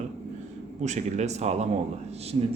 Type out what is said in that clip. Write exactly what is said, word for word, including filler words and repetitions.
Bu şekilde sağlam oldu. Şimdi.